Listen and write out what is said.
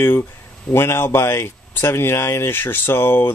Went out by 79-ish or so.